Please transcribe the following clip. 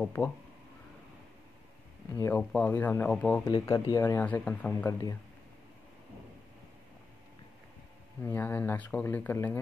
Oppo, ये Oppo आ गई, तो हमने ओप्पो को क्लिक कर दिया और यहाँ से कंफर्म कर दिया। यहाँ से नेक्स्ट को क्लिक कर लेंगे।